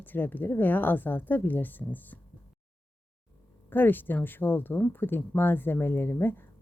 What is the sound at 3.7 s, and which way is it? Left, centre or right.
Speech, left.